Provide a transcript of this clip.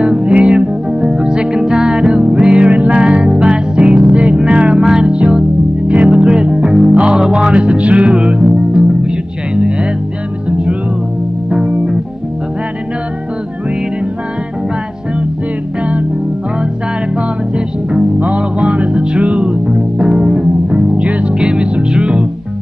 Of here. I'm sick and tired of hearing lines by seasick, narrow-minded, short hypocrite. All I want is the truth. We should change the heads, give me some truth. I've had enough of reading lines by some sit down, hard-sided politicians. All I want is the truth. Just give me some truth.